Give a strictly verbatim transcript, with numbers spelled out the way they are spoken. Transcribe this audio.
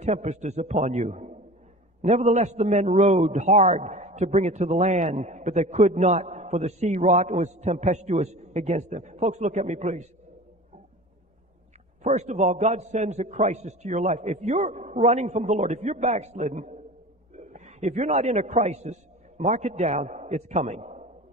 Tempest is upon you. Nevertheless, the men rowed hard to bring it to the land, but they could not, for the sea wrought was tempestuous against them. Folks, look at me, please. First of all, God sends a crisis to your life. If you're running from the Lord, if you're backslidden, if you're not in a crisis, mark it down, it's coming.